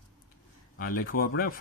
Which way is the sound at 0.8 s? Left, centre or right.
Centre.